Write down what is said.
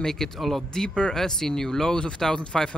Make it a lot deeper, see new lows of 1,500.